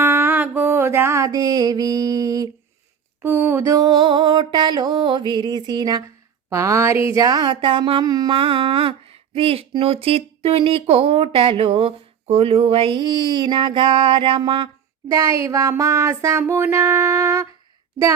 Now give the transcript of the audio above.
గోదాదేవి. పూదోటలో విరిసిన పారిజాతమమ్మా, విష్ణు చిత్తుని కోటలో కొలువైన గారమ దైవమాసమున.